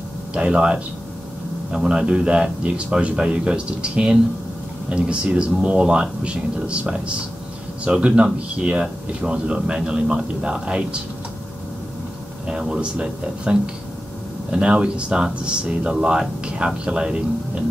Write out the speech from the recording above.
Daylight, and when I do that, the exposure value goes to 10, and you can see there's more light pushing into the space. So a good number here, if you want to do it manually, might be about 8. And we'll just let that think. And now we can start to see the light calculating in